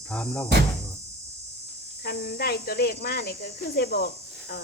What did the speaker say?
ถามเราก็บอกว่า คันได้ตัวเลขมาเนี่ยก็คือสิบอก